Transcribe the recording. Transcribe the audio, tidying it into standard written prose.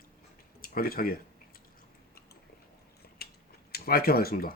활기차게 파이팅 하겠습니다.